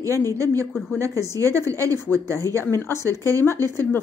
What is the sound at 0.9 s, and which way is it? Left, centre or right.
A woman's voice, right.